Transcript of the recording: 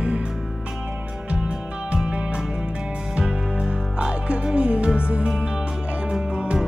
I couldn't use it anymore.